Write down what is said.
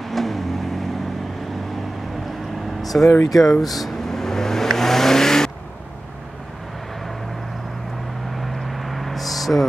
So there he goes. So.